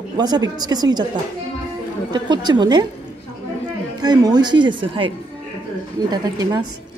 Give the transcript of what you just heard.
わさびつけすぎちゃった。で、こっちもね、タイも美味しいです。はい。いただきます。